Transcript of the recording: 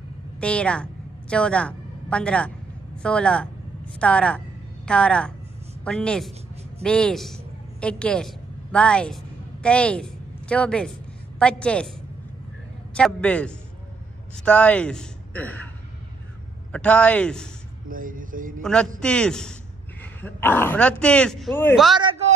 13, 14, 15, 16, 17, 18, 19, 20, 21, 22, 23, 24, 25, 26, 27, 28, 29, 29, 12।